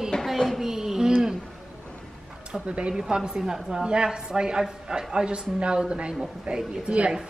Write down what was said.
Baby. UPPAbaby, you've probably seen that as well. Yes, I just know the name UPPAbaby. It's a very